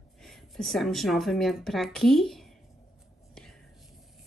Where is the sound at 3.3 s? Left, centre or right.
Centre.